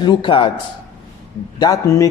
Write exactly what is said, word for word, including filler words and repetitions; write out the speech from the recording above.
Look at that.